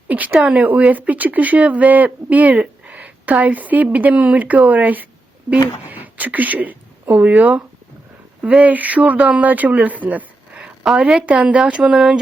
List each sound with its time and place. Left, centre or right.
0.1 s speech: right
10.8 s a woman's voice: centre
11.3 s speech: right